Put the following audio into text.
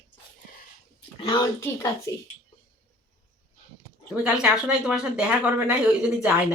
এখন ঠিক আছে। তুমি কালকে আসো নাই, তোমার সাথে দেখা করবে নাই, ওই জন্যই যায় না।